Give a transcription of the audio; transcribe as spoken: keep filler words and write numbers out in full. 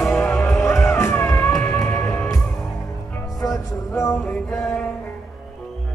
Such a lonely day.